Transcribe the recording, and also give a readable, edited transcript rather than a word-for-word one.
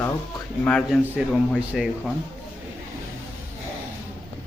চাওক, emergency room হৈছে এইখন।